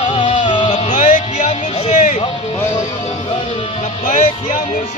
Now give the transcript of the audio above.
लब्बैक या मुर्शिद, लब्बैक या मुर्शिद।